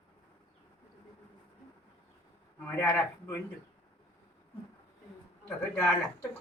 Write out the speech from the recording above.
আমার আর এক বন্ধু, তোকে যা লাগতো।